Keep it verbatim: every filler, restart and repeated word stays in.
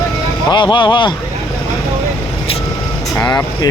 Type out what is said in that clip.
พอพอพอ ครับ.